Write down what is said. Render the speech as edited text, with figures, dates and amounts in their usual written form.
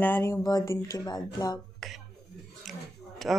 बना रही हूँ बहुत दिन के बाद ब्लॉग। तो।